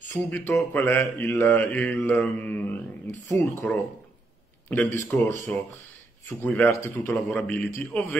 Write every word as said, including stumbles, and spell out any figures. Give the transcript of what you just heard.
Subito qual è il, il, il fulcro del discorso su cui verte tutto Lavorability, ovvero